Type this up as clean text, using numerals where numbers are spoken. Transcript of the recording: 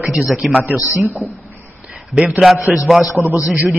O que diz aqui Mateus 5? Bem-aventurados sois vós quando vos injuriarem.